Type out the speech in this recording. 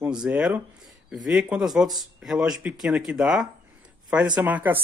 Com zero, vê quantas voltas o relógio pequeno aqui dá, faz essa marcação.